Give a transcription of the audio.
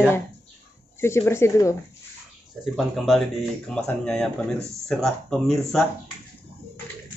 Ya. Cuci bersih dulu. Saya simpan kembali di kemasannya ya pemirsa.